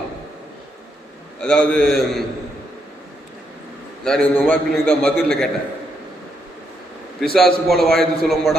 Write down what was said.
அதாவது நான் இந்த மாதிரி பிள்ளைங்க தான் மதுரையில் கேட்டேன், பிசாசு போல வாழறது சுலபமாடா?